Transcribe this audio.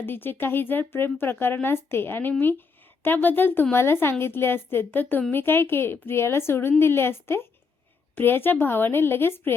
आधीचे काही जर प्रेम प्रकरण असते आणि मी त्याबद्दल तुम्हाला सांगितले असते तर तुम्ही काय प्रियाला सोडून दिले असते? प्रियाच्या भावाने लगेच प्रिया.